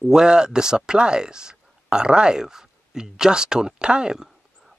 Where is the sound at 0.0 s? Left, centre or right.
Centre.